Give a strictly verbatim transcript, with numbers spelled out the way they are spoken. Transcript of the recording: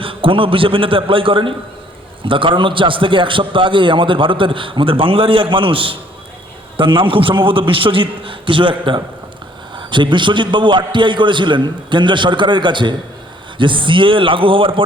কোনো বিজেপি নেতা অ্যাপ্লাই করেনি। তার কারণ হচ্ছে, আজ থেকে এক সপ্তাহ আগে আমাদের ভারতের, আমাদের বাংলারই এক মানুষ, তার নাম খুব সম্ভবত বিশ্বজিৎ কিছু একটা, সেই বিশ্বজিৎ বাবু আরটিআই করেছিলেন কেন্দ্রের সরকারের কাছে যে সিএএ লাগু হওয়ার পর।